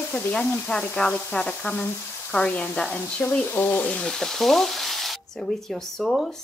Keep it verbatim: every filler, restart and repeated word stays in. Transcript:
The onion powder, garlic powder, cumin, coriander and chili all in with the pork. So with your sauce.